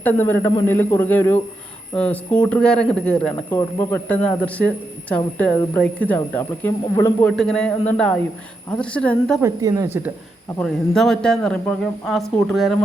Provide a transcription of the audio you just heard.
പെട്ടെന്ന് ഇവരുടെ മുന്നിൽ കുറുകെ ഒരു സ്കൂട്ടറുകാരൻ ഇങ്ങോട്ട് കയറുകയാണ്. കയറുമ്പോൾ പെട്ടെന്ന് ആദർശ് ചവിട്ട്, ബ്രേക്ക് ചവിട്ടുക. അപ്പോഴേക്കും ഇവളും പോയിട്ട് ഇങ്ങനെ ഒന്നുണ്ടായും. ആദർശിട്ട് എന്താ പറ്റിയെന്ന് വെച്ചിട്ട്. അപ്പോൾ എന്താ പറ്റാന്ന് പറയുമ്പോഴേക്കും ആ സ്കൂട്ടറുകാരൻ.